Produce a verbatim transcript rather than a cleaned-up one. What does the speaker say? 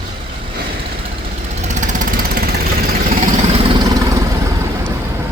(no speech)